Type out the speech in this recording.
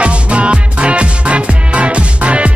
(no speech)